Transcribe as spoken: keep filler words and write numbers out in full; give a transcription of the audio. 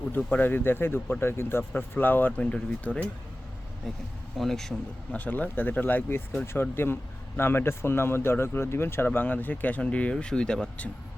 দুপাট্টা যদি দেখাই, দুপাট্টা কিন্তু আপনার ফ্লাওয়ার প্রিন্টের ভিতরে দেখেন অনেক সুন্দর মাশাআল্লাহ। যাদের এটা লাগবে স্ক্রিনশট দিয়ে নাম, address, phone number দিয়ে অর্ডার করে দিবেন। সারা বাংলাদেশে cash on delivery সুবিধা পাচ্ছেন।